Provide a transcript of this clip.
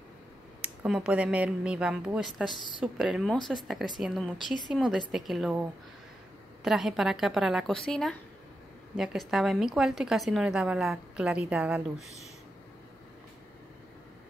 Como pueden ver, mi bambú está súper hermoso, está creciendo muchísimo desde que lo traje para acá, para la cocina, ya que estaba en mi cuarto y casi no le daba la claridad a la luz.